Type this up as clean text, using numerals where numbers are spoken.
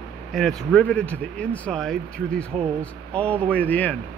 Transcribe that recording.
And it's riveted to the inside through these holes all the way to the end.